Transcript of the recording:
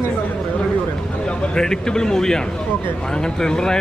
Predictable മൂവിയാണ്. അങ്ങനെ ത്രില്ലറായി.